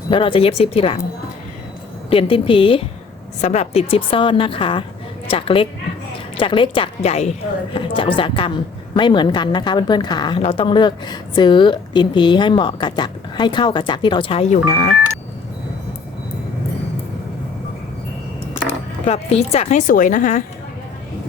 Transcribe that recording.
แล้วเราจะเย็บซิปทีหลัง เปลี่ยนตีนผีสำหรับติดซิปซ่อนนะคะ จากเล็ก จากใหญ่ จากอุตสาหกรรมไม่เหมือนกันนะคะเพื่อนๆขาเราต้องเลือกซื้อตีนผีให้เหมาะกับจักรให้เข้ากับจักรที่เราใช้อยู่นะ ปรับสีจักรให้สวยนะคะ